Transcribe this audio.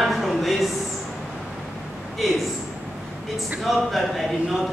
From this is, it's not that I did not